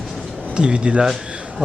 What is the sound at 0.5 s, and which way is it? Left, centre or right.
Speech, right.